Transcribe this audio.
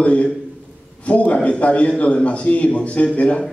De fuga que está habiendo del masismo, etcétera.